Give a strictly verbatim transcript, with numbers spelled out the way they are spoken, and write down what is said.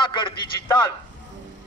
Digital.